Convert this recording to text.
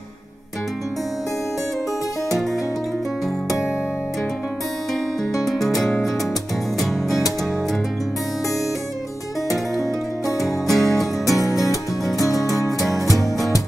(no speech)